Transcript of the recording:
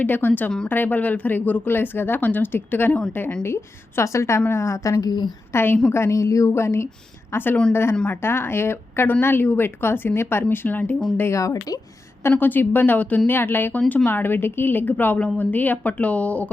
బిడ్డ కొంచెం tribal welfare గురుకులైస్ కదా, కొంచెం స్ట్రిక్ట్గానే ఉంటాయండి. సో అసలు టైం తనకి టైం కానీ లీవ్ కానీ అసలు ఉండదన్నమాట. ఎక్కడున్నా లీవ్ పెట్టుకోవాల్సిందే, పర్మిషన్ లాంటివి ఉండేవి కాబట్టి తనకు కొంచెం ఇబ్బంది అవుతుంది. అట్లాగే కొంచెం ఆడబిడ్డకి లెగ్ ప్రాబ్లం ఉంది. అప్పట్లో ఒక